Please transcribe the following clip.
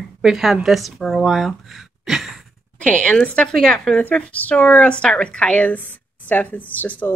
We've had this for a while. Okay, and the stuff we got from the thrift store, I'll start with Kaiya's stuff. It's just a